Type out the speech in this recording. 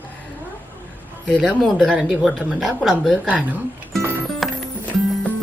இதில் 3 கரண்டி போட்டோம்னா குழம்பு காணும்.